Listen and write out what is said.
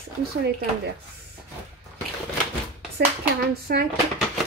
Où sont les tenders? 7,45.